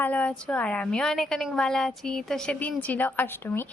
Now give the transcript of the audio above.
ভালো আছো, আর আমিও অনেক অনেক ভালো আছি। তো সেদিন ছিল অষ্টমী।